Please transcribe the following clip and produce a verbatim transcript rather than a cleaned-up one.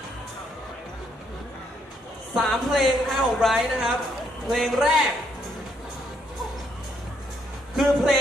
สามเพลงนะของไบรท์นะครับ เพลงแรก คือเพลง